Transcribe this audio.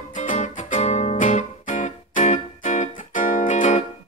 (no speech)